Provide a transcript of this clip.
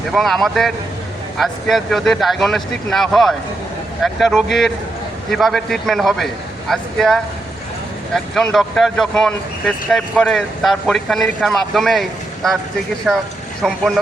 এবং আমাদের আজকে যদি ডায়াগনস্টিক না হয়, একটা রোগীর কিভাবে ট্রিটমেন্ট হবে? আজকে একজন ডক্টর যখন প্রেসক্রাইব করে, তার পরীক্ষা নিরীক্ষার মাধ্যমেই তার চিকিৎসা সম্পূর্ণ।